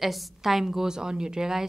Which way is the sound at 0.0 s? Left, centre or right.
Centre.